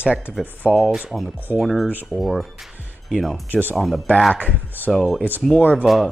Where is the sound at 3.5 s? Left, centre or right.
Right.